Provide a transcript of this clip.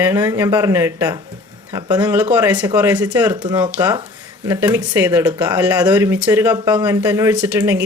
ആണ് ഞാൻ പറഞ്ഞു കേട്ടോ. അപ്പോൾ നിങ്ങൾ കുറേശ്ശെ കുറേശ്ശെ ചേർത്ത് നോക്കുക, എന്നിട്ട് മിക്സ് ചെയ്തെടുക്കുക. അല്ലാതെ ഒരുമിച്ച് ഒരു കപ്പ് അങ്ങനെ തന്നെ ഒഴിച്ചിട്ടുണ്ടെങ്കിൽ.